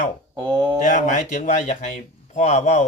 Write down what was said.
โอ้ แต่หมายถึงว่าอยากให้พ่อเว้า